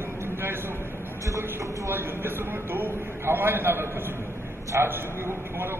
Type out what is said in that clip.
분야에서 국제적 협조와 연대성을 더욱 강화해 나갈 것이며 자주적이고 평화로운.